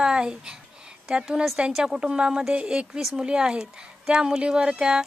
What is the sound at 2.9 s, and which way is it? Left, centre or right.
Speech, centre.